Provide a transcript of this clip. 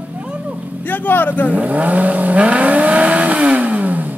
E agora, Dani?